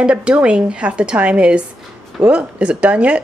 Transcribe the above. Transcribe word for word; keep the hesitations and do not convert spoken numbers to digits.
End up doing half the time is, oh, is it done yet?